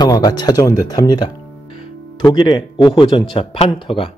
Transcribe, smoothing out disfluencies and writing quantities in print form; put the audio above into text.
평화가 찾아온 듯합니다. 독일의 5호 전차 판터가